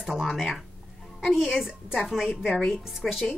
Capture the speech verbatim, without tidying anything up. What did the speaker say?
Still on there. And he is definitely very squishy.